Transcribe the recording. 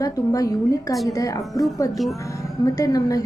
ತುಂಬ ಯೂನಿಕ್ ಆಗಿದೆ, ಅಪರೂಪದ್ದು ಮತ್ತು ನಮ್ಮನ್ನ.